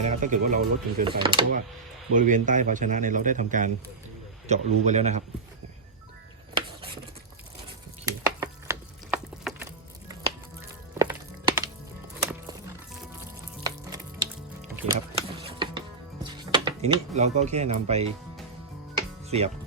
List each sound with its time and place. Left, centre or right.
0.0 s speech: right
8.0 s a sound: centre
10.9 s music: centre
13.7 s water: centre
15.4 s music: centre